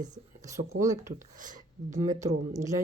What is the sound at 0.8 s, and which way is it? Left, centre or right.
Speech, centre.